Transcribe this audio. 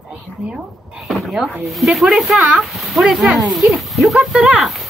大変だよ。大変だよ。で、これさ、好きに、よかったら、